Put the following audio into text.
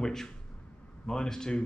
Which -2